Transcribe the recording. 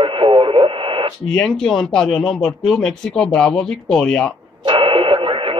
Yankee Ontario number 2, Mexico Bravo Victoria.